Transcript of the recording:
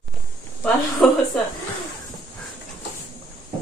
Palo sa.